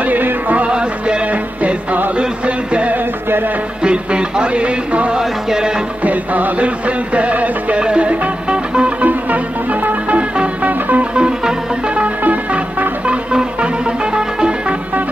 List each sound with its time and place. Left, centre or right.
0.0 s music: right
0.7 s music: centre
5.2 s music: centre
6.0 s music: right
9.0 s music: right
10.7 s music: right
11.1 s music: centre